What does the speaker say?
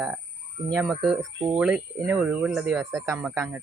ഇനി നമുക്ക് സ്കൂളിന് ഒഴിവുള്ള ദിവസമൊക്കെ നമുക്ക് അങ്ങോട്ട്.